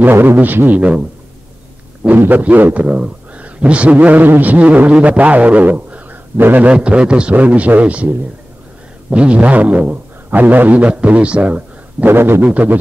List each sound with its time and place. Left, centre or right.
0.0 s a man's voice: right
2.0 s a man's voice: right
6.7 s a man's voice: centre
9.1 s a man's voice: centre
12.1 s a man's voice: right
12.4 s a man's voice: right